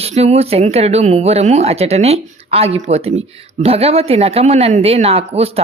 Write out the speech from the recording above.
విష్ణువు శంకరుడు మువ్వరము అచటనే ఆగిపోతిమి. భగవతి నఖమునందే నాకు.